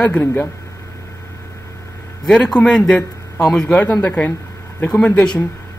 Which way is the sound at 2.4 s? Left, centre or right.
Centre.